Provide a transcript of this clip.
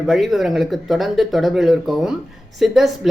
வழி விவரங்களுக்கு தொடர்ந்து தொடர்பில் இருக்கவும். சித்தர்ஸ்.